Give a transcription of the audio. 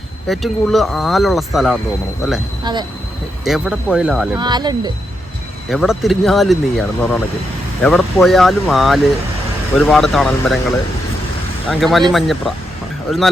ഏറ്റവും കൂടുതൽ ആലുള്ള സ്ഥലമാണെന്ന് തോന്നുന്നു അല്ലേ? അതെ. എവിടെ പോയാലും ആലുണ്ട്. ആലുണ്ട്. എവിടെ തിരിഞ്ഞാലും നീയാണെന്ന് പറഞ്ഞ കണക്ക് എവിടെ പോയാലും ആല്, ഒരുപാട് തണൽ മരങ്ങൾ. അങ്കമാലി മഞ്ഞപ്ര ഒരു നല്ല.